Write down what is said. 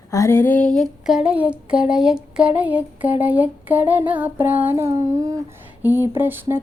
అరెరే ఎక్కడ ఎక్కడ ఎక్కడ ఎక్కడ ఎక్కడ నా ప్రాణం? ఈ ప్రశ్న.